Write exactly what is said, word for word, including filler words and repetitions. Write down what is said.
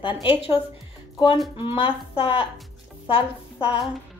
Están hechos con masa, salsa.